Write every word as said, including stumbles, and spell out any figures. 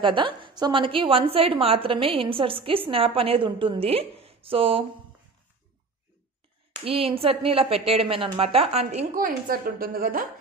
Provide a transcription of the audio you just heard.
కదా. సో మనకి one side మాత్రమే ఇన్సర్ట్స్కి స్నాప్ అనేది ఉంటుంది. సో ఈ ఇన్సర్ట్ని ఇలా పెట్టేయడమేనమాట. అండ్ ఇంకో ఇన్సర్ట్ ఉంటుంది కదా.